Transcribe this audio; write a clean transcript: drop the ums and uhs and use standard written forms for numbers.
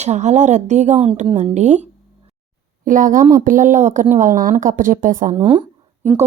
చాలా రద్దీగా ఉంటుందండి. ఇలాగా మా పిల్లల్లో ఒకరిని వాళ్ళ నాన్నకు అప్పచెప్పేశాను. ఇంకో.